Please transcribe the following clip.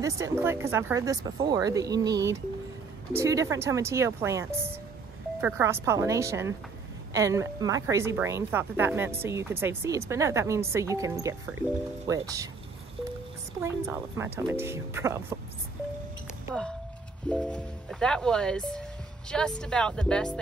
This didn't click because I've heard this before, that you need two different tomatillo plants for cross-pollination. And my crazy brain thought that that meant so you could save seeds, but no, that means so you can get fruit, which explains all of my tomatillo problems. But that was just about the best thing.